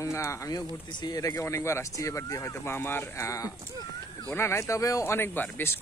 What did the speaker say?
আমিও ঘুরতেছি, এটাকে অনেকবার আসছি, এবার দিয়ে হয়তো বা আমার গোনা নাই, তবে অনেকবার, বেশ।